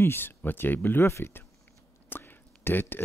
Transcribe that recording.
Wat jy beloof het. Dit